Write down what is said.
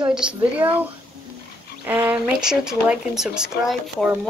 Enjoyed this video, and make sure to like and subscribe for more.